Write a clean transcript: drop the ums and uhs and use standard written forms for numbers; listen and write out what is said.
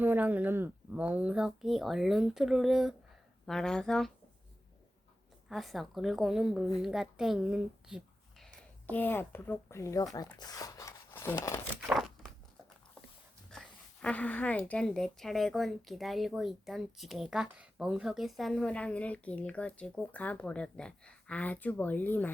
호랑이는 멍석이 얼른 트르르 말아서 갔어. 그리고는 문 같에 있는 집게 앞으로 굴러갔지. 하하하, 이젠 내 차례군. 기다리고 있던 지게가 멍석에 싼 호랑이를 짊어지고 가 버렸다. 아주 멀리.